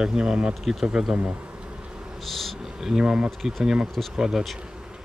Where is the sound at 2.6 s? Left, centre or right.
Centre.